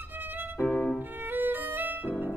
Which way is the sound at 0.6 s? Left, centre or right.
Left.